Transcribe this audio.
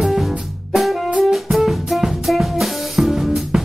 (no speech)